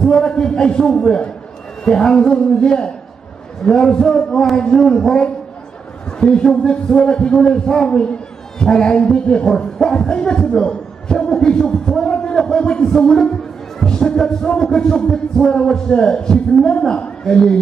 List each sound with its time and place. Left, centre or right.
0.0 s music: centre
6.0 s a man's voice: centre
8.5 s music: centre